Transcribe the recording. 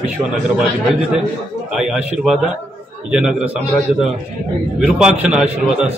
ವಿಶ್ವನಗರವಾಗಿ ಬೆಳೆದಿದೆ. ತಾಯಿ ಆಶೀರ್ವಾದ, ವಿಜಯನಗರ ಸಾಮ್ರಾಜ್ಯದ ವಿರೂಪಾಕ್ಷನ ಆಶೀರ್ವಾದ.